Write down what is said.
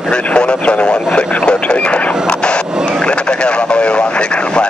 Reach 4 knots, runway 16, clear takeoff. Clear for takeoff, runway 16,